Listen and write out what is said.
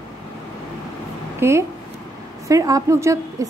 okay, फिर आप लोग जब इस